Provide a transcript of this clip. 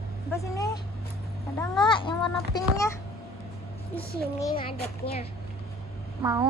Apa sini? Ada nggak yang warna pinknya? Di sini ngadepnya. Mau?